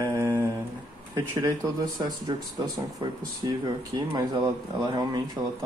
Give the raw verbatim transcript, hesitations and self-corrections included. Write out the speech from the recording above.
É, retirei todo o excesso de oxidação que foi possível aqui, mas ela, ela realmente ela tá